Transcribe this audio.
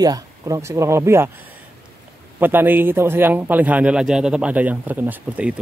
Ya, kurang lebih ya petani kita yang paling handal aja tetap ada yang terkena seperti itu.